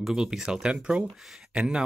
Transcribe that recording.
Google Pixel 10 Pro, and now